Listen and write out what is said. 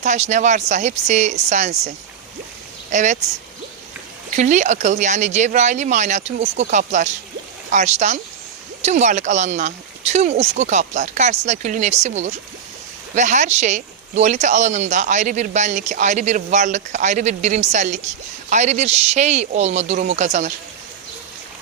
Taş ne varsa hepsi sensin. Evet, külli akıl yani Cebraili mana tüm ufku kaplar. Arştan tüm varlık alanına tüm ufku kaplar. Karşısında külli nefsi bulur. Ve her şey dualite alanında ayrı bir benlik, ayrı bir varlık, ayrı bir birimsellik, ayrı bir şey olma durumu kazanır.